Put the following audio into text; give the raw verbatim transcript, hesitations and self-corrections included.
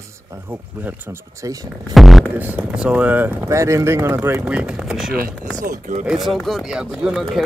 I hope we have transportation. This. So uh, bad ending on a great week for sure. It's all good. It's all good, yeah, but you're not.